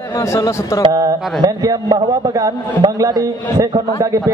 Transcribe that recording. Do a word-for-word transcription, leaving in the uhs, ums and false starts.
सोलह सत्रह। मेन किया महवा बगान बंगलाडी से खन नोंका के।